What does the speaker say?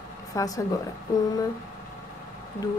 Faço agora uma, duas.